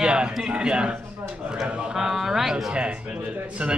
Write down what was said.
Yeah. All right. Okay. So then.